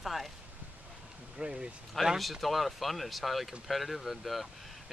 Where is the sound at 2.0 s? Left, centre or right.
Centre.